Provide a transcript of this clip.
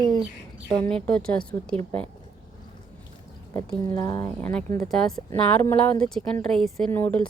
Tomato sauce ஊற்றிருப்பேன். பார்த்தீங்களா? எனக்கு இந்த சாஸ் நார்மலாக வந்து chicken rice, noodles.